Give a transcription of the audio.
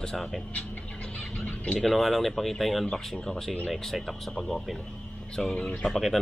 Sa akin. Hindi ko na nga lang naipakita yung unboxing ko kasi na-excite ako sa pag-open. So, papakita.